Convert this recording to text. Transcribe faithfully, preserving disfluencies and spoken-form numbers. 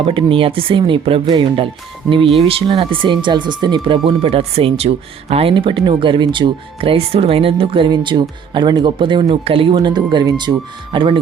కాబట్టి నీ అతిశయం నీ ప్రభువే అయి ఉండాలి. నువ్వు ఏ విషయంలో అతిశయించాల్సి వస్తే నీ ప్రభువుని బట్టి అతిశయించు, ఆయన్ని బట్టి నువ్వు గర్వించు, క్రైస్తవుడు అయినందుకు గర్వించు, అటువంటి గొప్ప దేవుడు నువ్వు కలిగి ఉన్నందుకు గర్వించు. అటువంటి.